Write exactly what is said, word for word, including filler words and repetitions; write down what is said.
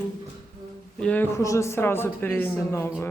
Я их уже сразу Подписывать. Переименовываю.